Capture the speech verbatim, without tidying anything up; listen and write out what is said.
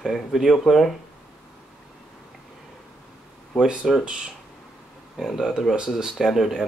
Okay, video player, voice search, and uh, the rest is a standard.